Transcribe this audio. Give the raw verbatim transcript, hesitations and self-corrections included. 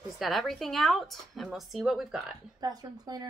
He's got everything out, and we'll see what we've got. Bathroom cleaner.